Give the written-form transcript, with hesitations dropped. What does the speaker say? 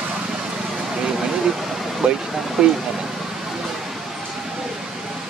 នេះ3ឆ្នាំ2ហ្នឹង។